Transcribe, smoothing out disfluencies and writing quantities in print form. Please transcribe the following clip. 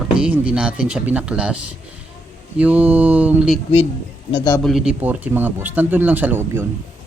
Hindi natin siya binaklas. Yung liquid na WD-40 mga boss, nandun lang sa loob yun.